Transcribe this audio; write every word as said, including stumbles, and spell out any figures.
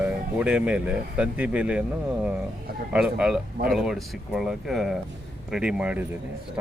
ಗೋಡೆಯ ಮೇಲೆ ತಂತಿ ಬೇಲಿಯನ್ನು ಅಳ ಅಳ ಅಳವಡಿಸಿಕೊಳ್ಳೋಕೆ ರೆಡಿ ಮಾಡಿದ್ದೀನಿ.